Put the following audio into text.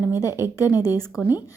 మీద ఎగ్ అనేది వేసుకొని.